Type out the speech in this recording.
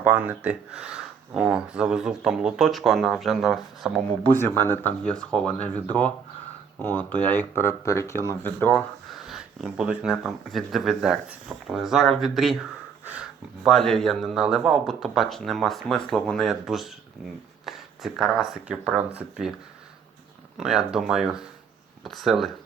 Банити. О, завезу в там лоточку, а вже на самому бузі в мене там є сховане відро. О, то я їх перекину в відро і будуть вони там від відерці. Тобто вони зараз в відрі. Балів я не наливав, бо то, бачу, нема смислу, вони дуже ці карасики, в принципі, ну, я думаю, от сили.